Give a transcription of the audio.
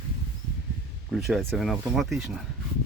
Включається він автоматично.